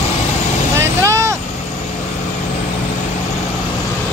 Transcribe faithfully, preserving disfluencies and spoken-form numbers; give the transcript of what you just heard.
Mahendra.